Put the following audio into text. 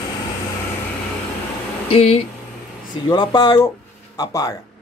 Y si yo la apago, apaga.